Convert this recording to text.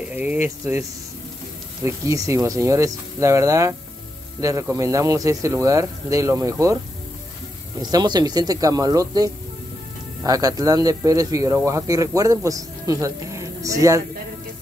Esto es riquísimo, señores. La verdad, les recomendamos este lugar de lo mejor. Estamos en Vicente Camalote, Acatlán de Pérez Figueroa, Oaxaca. Y recuerden, pues, si ya.